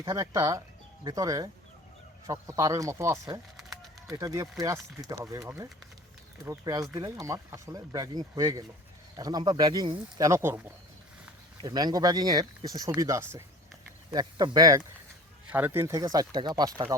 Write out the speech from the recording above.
এখানে একটা ভিতরে শক্ত তারের মতো আছে, এটা দিয়ে পেঁয়াজ দিতে হবে এভাবে। এবার পেঁয়াজ দিলেই আমার আসলে ব্যাগিং হয়ে গেল। এখন আমরা ব্যাগিং কেন করব? এই ম্যাঙ্গো ব্যাগিংয়ের কিছু সুবিধা আছে। একটা ব্যাগ 3.5 থেকে 4 টাকা 5 টাকা।